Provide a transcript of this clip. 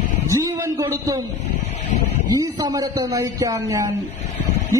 ജീവൻ കൊടുത്തും ഈ സമരത്തെ നയിക്കാൻ ഞാൻ.